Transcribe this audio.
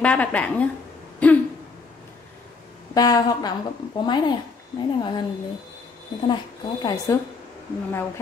Ba bạc đạn nhé. Và hoạt động của máy này, máy này ngoại hình như thế này, có trài xước màu.